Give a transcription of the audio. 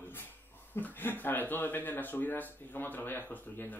Claro, todo depende de las subidas y cómo te lo vayas construyendo.